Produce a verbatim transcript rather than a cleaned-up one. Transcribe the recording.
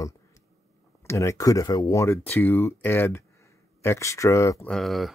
And I could, if I wanted to, add extra uh,